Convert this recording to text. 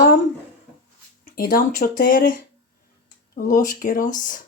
І дам 4 ложки, раз.